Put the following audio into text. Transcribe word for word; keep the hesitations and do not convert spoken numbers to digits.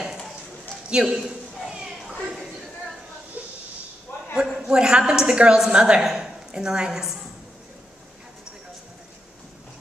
You. What, what happened to the girl's mother in The Lioness?